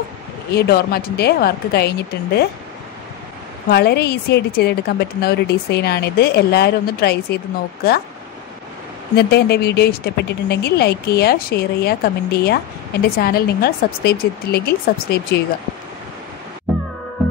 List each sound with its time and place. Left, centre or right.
0.6 s a woman's voice: left
3.7 s a woman's voice: left
9.1 s a woman's voice: left